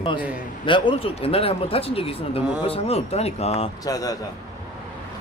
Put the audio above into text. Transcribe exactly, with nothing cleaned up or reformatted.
네. 내가 오른쪽 옛날에 한번 다친 적이 있었는데 뭐 아. 별 상관없다니까. 자, 자, 자.